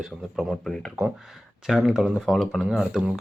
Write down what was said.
வந்து ப்ரொமோட் பண்ணிகிட்ருக்கோம். சேனல் தொடர்ந்து ஃபாலோ பண்ணுங்கள். அடுத்து உங்களுக்கு.